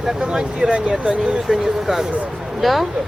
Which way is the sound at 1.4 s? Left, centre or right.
Centre.